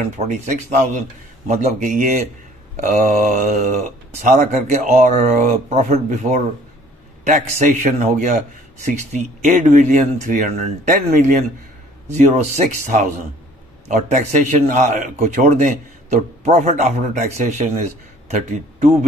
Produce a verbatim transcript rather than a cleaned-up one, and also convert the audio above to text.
Forty six thousand मतलब कि ये आ, सारा करके और profit before taxation हो गया sixty eight billion three hundred ten million zero six thousand और टैक्सेशन को छोड़ दें तो profit after taxation is thirty two।